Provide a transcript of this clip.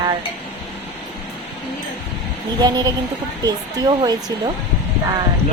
আর বিরিয়ানিটা কিন্তু খুব টেস্টিও হয়েছিল। আর।